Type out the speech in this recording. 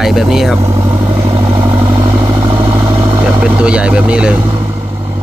แบบนี้ครับ เนี่ยเป็นตัวใหญ่แบบนี้เลย